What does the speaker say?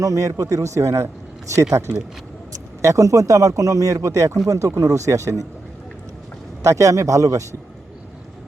মেয়ের প্রতি রুচি হয় না সে থাকলে। এখন পর্যন্ত আমার কোনো মেয়ের প্রতি এখন পর্যন্ত কোনো রুচি আসেনি। তাকে আমি ভালোবাসি।